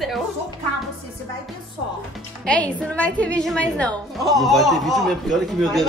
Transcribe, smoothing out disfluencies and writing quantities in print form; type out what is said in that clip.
Socar você, você vai ver só. É isso, não vai ter vídeo mais não. Não vai ter vídeo mesmo, porque olha que meu Deus.